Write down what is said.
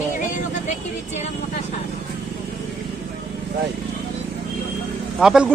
ভেঙে ভেঙে ওকে দেখিয়ে দিচ্ছি, এরা মোটা শাঁস। আপেল।